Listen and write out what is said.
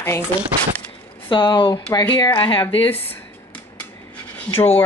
Angle. So right here I have this drawer.